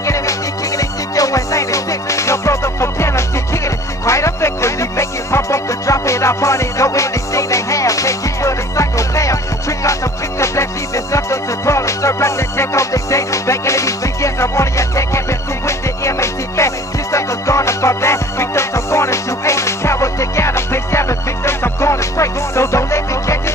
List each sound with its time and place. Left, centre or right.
0.0 s music: left